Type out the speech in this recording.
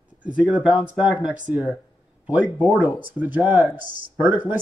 Is he going to bounce back next year? Blake Bortles for the Jags. Burdick.